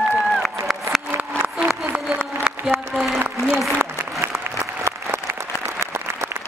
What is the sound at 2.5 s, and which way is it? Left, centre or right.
Applause, centre.